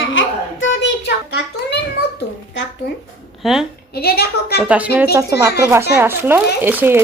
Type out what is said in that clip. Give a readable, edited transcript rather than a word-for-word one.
এত কার্টুনের মতন কার্টুন। হ্যাঁ, এটা দেখো। তো তাসমিরের চাচু মাত্র বাসায় আসলো, এসে।